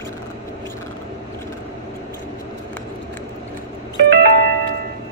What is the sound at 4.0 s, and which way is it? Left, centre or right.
Doorbell, right.